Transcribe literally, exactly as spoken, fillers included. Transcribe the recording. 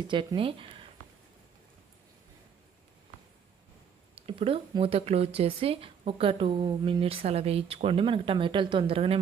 చట్నీ. ఇప్పుడు మూత క్లోజ్ చేసి ఒక టూ మినిట్స్ అలా వేయించుకోండి. మనకు టమాటాలు తొందరగానే.